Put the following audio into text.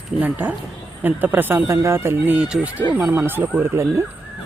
ఉందంట. ఎంత ప్రశాంతంగా తల్లిని చూస్తూ మన మనసులో కోరికలన్నీ.